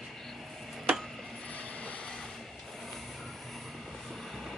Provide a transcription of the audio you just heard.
(no speech)